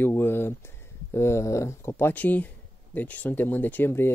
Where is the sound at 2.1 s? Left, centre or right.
Left.